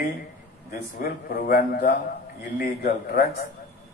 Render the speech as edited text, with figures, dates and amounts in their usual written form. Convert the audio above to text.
This will prevent the illegal drugs.